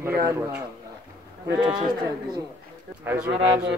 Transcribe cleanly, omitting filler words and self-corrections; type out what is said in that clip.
መረመሯቸው? ሁለት ሶስት ጊዜ። አይዞን አይዞን።